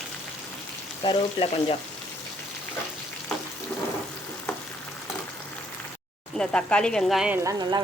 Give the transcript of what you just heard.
கருவேப்பிலை கொஞ்சம். இந்த தக்காளி வெங்காயம் எல்லாம் நல்லா.